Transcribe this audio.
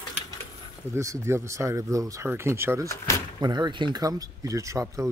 So this is the other side of those hurricane shutters. When a hurricane comes, you just drop those.